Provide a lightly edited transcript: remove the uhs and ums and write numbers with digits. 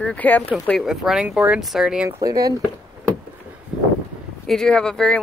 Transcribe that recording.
Crew cab complete with running boards already included. You do have a very